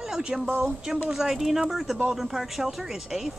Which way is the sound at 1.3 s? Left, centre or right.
Centre.